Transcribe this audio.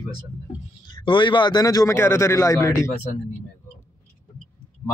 पसंद है। वही बात है ना जो मैं कह रहा था, रिलायबिलिटी। पसंद नहीं मेरे को।